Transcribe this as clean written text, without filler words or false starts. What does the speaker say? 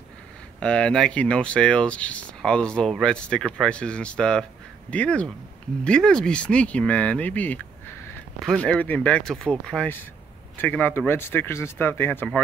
Nike, no sales, just all those little red sticker prices and stuff. Adidas be sneaky, man. They be putting everything back to full price, taking out the red stickers and stuff. They had some hard